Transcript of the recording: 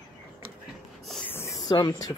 Some to